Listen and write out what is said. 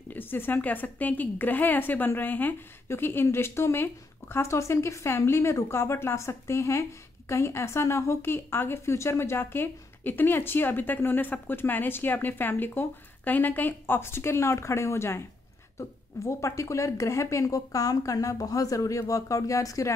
जिसे हम कह सकते हैं कि ग्रह ऐसे बन रहे हैं जो कि इन रिश्तों में, खासतौर से इनकी फैमिली में रुकावट ला सकते हैं। कहीं ऐसा ना हो कि आगे फ्यूचर में जाके इतनी अच्छी अभी तक इन्होंने सब कुछ मैनेज किया अपने फैमिली को, कहीं ना कहीं ऑब्स्टिकल ना उठ खड़े हो जाएं। तो वो पर्टिकुलर ग्रह पे इनको काम करना बहुत ज़रूरी है, वर्कआउट या इसकी।